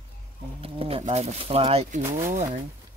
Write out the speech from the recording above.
ដៃបស្វាយយូហើយ។